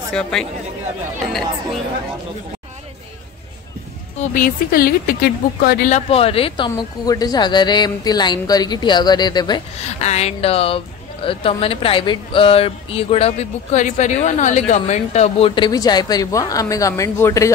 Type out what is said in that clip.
ଆସିବା ପାଇଁ। And that's me. ତ basically ticket book କରିଲା ପରେ ତମକୁ ଗୋଟେ ଜାଗାରେ ଏମିତି ଲାଇନ୍ କରିକି ଠିଆ କରେଇଦେବେ ଆଣ୍ଡ ତମମାନେ ପ୍ରାଇଭେଟ୍ ଇଏ ଗୁଡ଼ା ବି ବୁକ୍ କରିପାରିବ, ନହେଲେ ଗଭର୍ଣ୍ଣମେଣ୍ଟ ବୋଟ୍ରେ ବି ଯାଇପାରିବ। ଆମେ ଗଭର୍ଣ୍ଣମେଣ୍ଟ ବୋଟ୍ରେ।